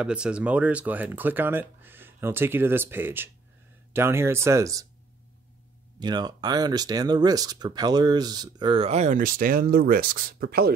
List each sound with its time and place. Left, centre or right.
0.0 s speech: centre
5.9 s speech: centre; by 10.7 s right